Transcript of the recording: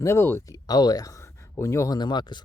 Невеликий, але у нього нема.